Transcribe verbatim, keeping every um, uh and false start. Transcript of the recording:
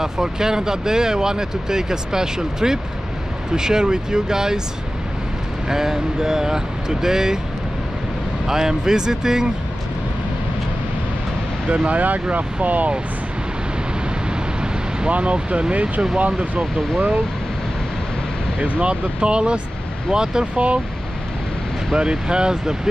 For Canada Day, I wanted to take a special trip to share with you guys, and uh, today I am visiting the Niagara Falls, one of the nature wonders of the world. It's not the tallest waterfall, but it has the